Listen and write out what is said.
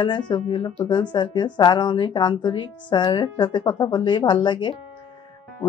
সফিউল্লাহ প্রধান স্যারকে। স্যার অনেক আন্তরিক, স্যারের সাথে কথা বললেই ভাল লাগে।